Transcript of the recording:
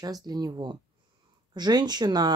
Для него. Женщина.